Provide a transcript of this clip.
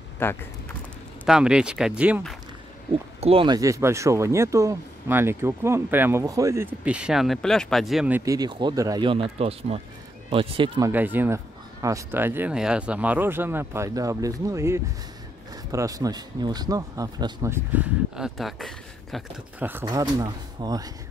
Так, там речка Дим. Уклона здесь большого нету. Маленький уклон. Прямо выходите. Песчаный пляж, подземный переход района Тосмо. Вот сеть магазинов А101. Я заморожена, пойду облизну и проснусь. Не усну, а проснусь. А так, как тут прохладно. Ой.